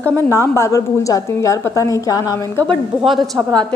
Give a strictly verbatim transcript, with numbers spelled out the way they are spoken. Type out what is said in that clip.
का मैं नाम बार बार भूल जाती हूँ यार, पता नहीं क्या नाम है इनका, बट बहुत अच्छा पढ़ाते हैं।